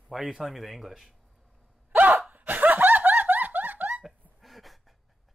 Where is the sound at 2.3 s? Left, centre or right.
Right.